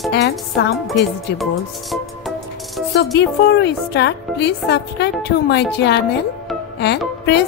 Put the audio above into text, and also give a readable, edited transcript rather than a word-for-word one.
and some vegetables. So before we start, please subscribe to my channel and press